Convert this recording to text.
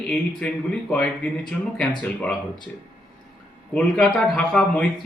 এই ট্রেনগুলি কয়েকদিনের জন্য ক্যান্সেল করা হচ্ছে। কলকাতা ঢাকা মৈত্রী।